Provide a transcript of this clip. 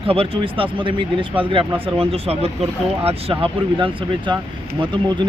खबर 24 तासमध्ये मी दिनेश पाचघरे आपणा सर्वांचं स्वागत करतो. आज शहापूर विधानसभेच्या मतमोजणी.